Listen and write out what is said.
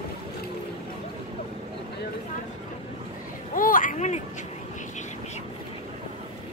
Oh, I want to try.